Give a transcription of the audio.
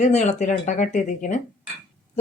നീളത്തിലാണ് cut ചെയ്തിരിക്കുന്നത്.